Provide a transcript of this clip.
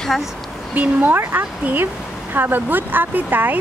Has been more active, have a good appetite.